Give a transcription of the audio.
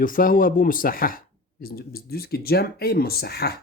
Fehuve bu musahhah. Biz diyoruz ki cem'i musahhah.